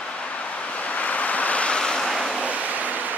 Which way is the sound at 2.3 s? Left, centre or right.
Right.